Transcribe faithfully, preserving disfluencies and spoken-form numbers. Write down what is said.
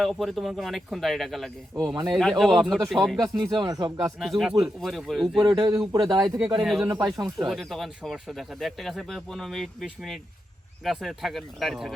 উপরে তো মনে করেন অনেকক্ষণ দাঁড়িয়ে রাখা লাগে। ও মানে এই যে ও গাছ যখন ভর্তি আপনার তো সব হয়। গাছ নিচে হবে না, সব গাছ কিছু না, গাছ তো উপরে উপরে উপরে উপরে উঠে উপরে দাঁড়াই থেকে করেন, হ্যাঁ, এই জন্য পায়ে সমস্যা হয়। উপরে তখন সমস্যা দেখা দেয়। একটা গাছে প্রায় পনেরো মিনিট বিশ মিনিট গাছে থাকে দাঁড়িয়ে থাকে।